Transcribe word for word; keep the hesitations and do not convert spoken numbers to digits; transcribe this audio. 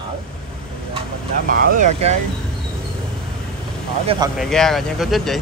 Thì mình đã mở ra cái mở cái phần này ra rồi nha cô chú anh chị.